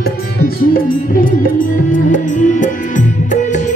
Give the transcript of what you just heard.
जो।